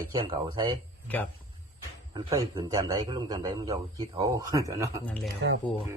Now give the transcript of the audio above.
เคียงก็เอาใส่ ครับ มันเคยขึ้นแต้มใดก็ลงแต้มใด มันเจ้าคิดเอา ตัวเนาะ นั่นแหละ ครับ ปู่